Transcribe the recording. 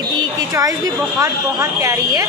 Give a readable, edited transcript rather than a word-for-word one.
दीदी की चॉइस भी बहुत बहुत प्यारी है।